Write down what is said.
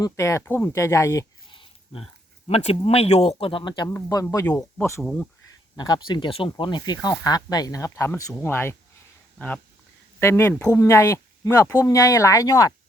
แต่พุ่มจะใหญ่ นะมันจะไม่โยกก็มันจะบ่โยกบ่สูง นะครับ ซึ่งจะส่งผลให้พริกเข้าหักได้นะครับถ้ามันสูงหลาย นะครับ แต่เน้นพุ่มใหญ่เมื่อพุ่มใหญ่หลายยอด